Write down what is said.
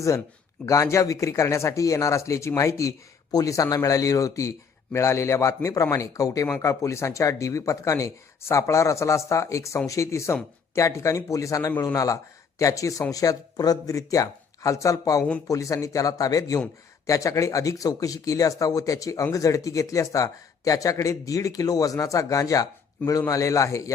जण गांजा विक्री करण्यासाठी येणार असल्याची माहिती पोलिसांना मिळाली होती. मिळालेल्या बातमीप्रमाणे कवठेमहांकाळ पोलिसांच्या डीबी पथकाने सापळा रचला असता एक संशयित इसम त्या ठिकाणी पोलिसांना मिळून आला. त्याची संशयास्पदरित्या हालचाल पाहून पोलिसांनी त्याला ताब्यात घेऊन त्याच्याकडे अधिक चौकशी केली असता व त्याची अंगझडती घेतली असता त्याच्याकडे 1.5 किलो वजनाचा गांजा मिळून आलेला आहे.